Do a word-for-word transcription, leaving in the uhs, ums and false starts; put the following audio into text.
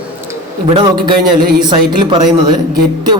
ഇവിടെ നോക്കിക്കഴിഞ്ഞാൽ ഈ സൈറ്റിൽ പറയുന്നത് ഗെറ്റ്.